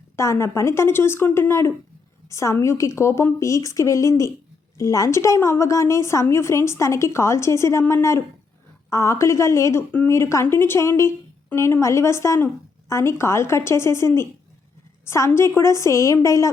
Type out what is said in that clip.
తన పని తను చూసుకుంటున్నాడు. సంయుకి కోపం పీక్స్కి వెళ్ళింది. లంచ్ టైం అవ్వగానే సంయు ఫ్రెండ్స్ తనకి కాల్ చేసి రమ్మన్నారు. ఆకలిగా లేదు, మీరు కంటిన్యూ చేయండి, నేను మళ్ళీ వస్తాను అని కాల్ కట్ చేసేసింది. సంజయ్ కూడా సేమ్ డైలాగ్.